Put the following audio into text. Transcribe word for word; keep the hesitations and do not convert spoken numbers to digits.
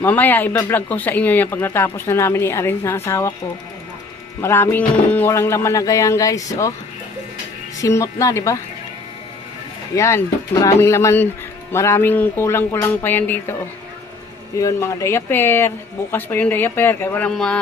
Mamaya, iba-vlog ko sa inyo yan pag natapos na namin i-arrange ng asawa ko. Maraming walang laman na gayan, guys. Oh. Simot na, di ba? Yan, maraming laman, maraming kulang-kulang pa yan dito. Oh. Yun, mga diaper. Bukas pa yung diaper, kaya walang ma